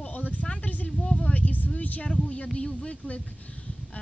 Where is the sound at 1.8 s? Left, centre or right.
Left.